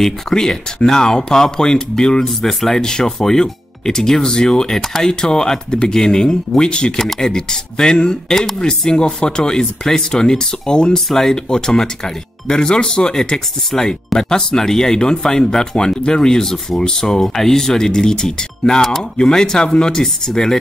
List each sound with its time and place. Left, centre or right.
0.0 s speech: centre